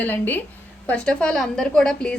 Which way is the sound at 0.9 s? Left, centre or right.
Centre.